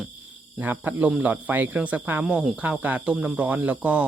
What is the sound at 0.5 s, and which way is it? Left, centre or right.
Speech, right.